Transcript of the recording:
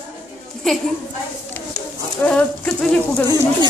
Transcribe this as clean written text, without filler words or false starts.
Като никога да имаш.